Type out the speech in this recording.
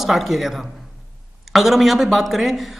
Start किया गया था। अगर हम यहाँ पे बात करें